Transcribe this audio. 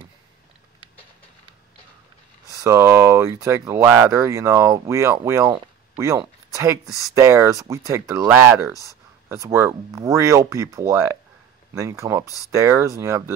So you take the ladder, you know, we don't take the stairs, we take the ladders. That's where real people at. And then you come upstairs and you have